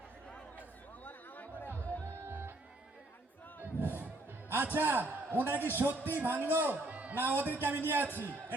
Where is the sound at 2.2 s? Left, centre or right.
Right.